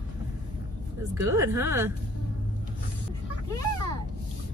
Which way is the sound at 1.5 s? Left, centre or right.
Centre.